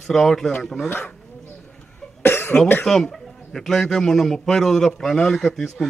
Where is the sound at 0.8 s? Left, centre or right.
Left.